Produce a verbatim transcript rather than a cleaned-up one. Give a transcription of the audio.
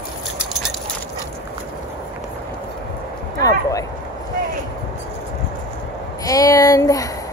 Oh boy. And